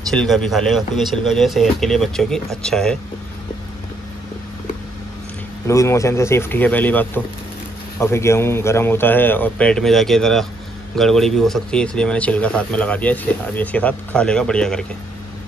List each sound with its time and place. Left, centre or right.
0.1 s speech: centre
5.7 s speech: centre